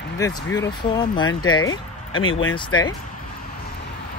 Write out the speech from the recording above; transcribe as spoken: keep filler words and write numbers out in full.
This beautiful Monday, I mean Wednesday.